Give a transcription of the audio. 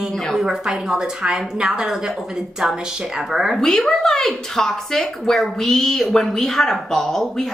No. We were fighting all the time. Now that I look at over the dumbest shit ever. We were like toxic where when we had a ball, we had